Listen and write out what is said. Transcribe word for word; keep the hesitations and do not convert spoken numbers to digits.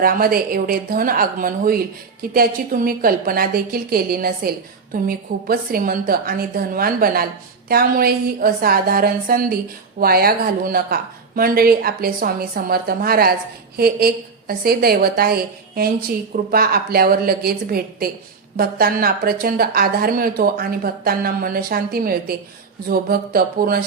घरामध्ये एवढे धन आगमन होईल की त्याची तुम्ही कल्पना देखील केली नसेल. तुम्ही खूपच श्रीमंत आणि धनवान बनाल. त्यामुळे ही असाधारण संधी वाया घालवू नका. मंडळी, आपले स्वामी समर्थ महाराज हे एक असे दैवत आहे, यांची कृपा आपल्यावर लगेच भेटते. भक्तांना प्रचंड आधार मिळतो आणि भक्तांना मनशांती मिळते. जो भक्त पूर्ण.